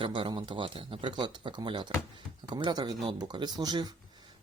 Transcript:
Треба ремонтувати. Наприклад, акумулятор. Акумулятор від ноутбука відслужив.